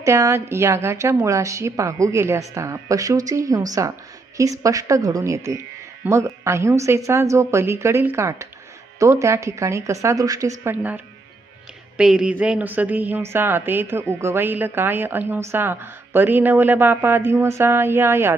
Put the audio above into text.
त्या यागाच्या मुळाशी पाहू गेले असता पशुची हिंसा ही स्पष्ट घडून येते. मग अहिंसेचा जो पलीकडील काठ तो त्या ठिकाणी कसा दृष्टीस पडणार? पेरिजे नुसधी हिंसा तेथ उगवैल काय अहिंसा, परी नवल बापा धिंसा या.